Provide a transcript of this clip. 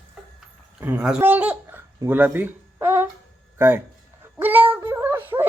अजून गुलाबी काय? गुलाबी.